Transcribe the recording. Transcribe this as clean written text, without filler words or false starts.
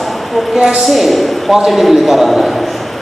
को कैसे पॉजिटिव लेकर आना है।